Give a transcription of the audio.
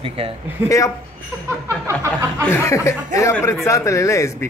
E apprezzate le lesbiche.